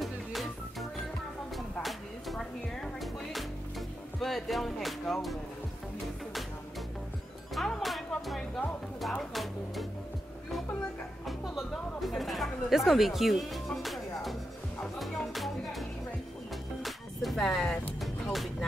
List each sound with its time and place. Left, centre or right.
0.0 s music: centre
4.2 s speech: centre
7.5 s music: centre
11.2 s music: centre